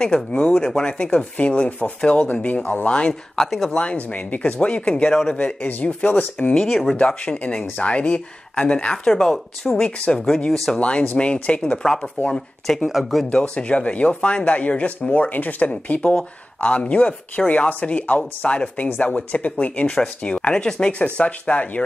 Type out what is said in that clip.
Think of mood, when I think of feeling fulfilled and being aligned, I think of lion's mane, because what you can get out of it is you feel this immediate reduction in anxiety. And then after about 2 weeks of good use of lion's mane, taking the proper form, taking a good dosage of it, you'll find that you're just more interested in people. You have curiosity outside of things that would typically interest you. And it just makes it such that you're